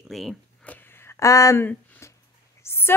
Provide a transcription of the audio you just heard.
So.